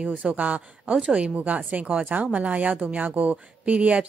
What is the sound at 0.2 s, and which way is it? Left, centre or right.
Speech, right.